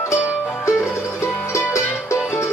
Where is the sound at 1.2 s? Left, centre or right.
Left.